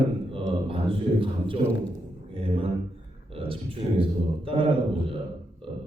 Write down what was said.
만수의 감정에만 집중해서 따라가고자.